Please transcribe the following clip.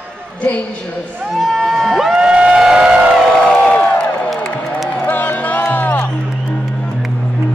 Dangerously.